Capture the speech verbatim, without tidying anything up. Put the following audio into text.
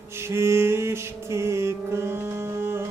শেষ কে।